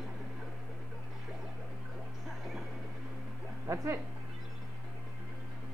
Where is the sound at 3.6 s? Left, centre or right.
Right.